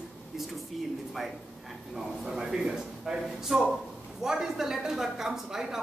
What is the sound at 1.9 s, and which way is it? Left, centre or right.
A woman's voice, centre.